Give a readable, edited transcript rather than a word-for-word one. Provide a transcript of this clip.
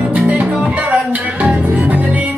Take off the underpants.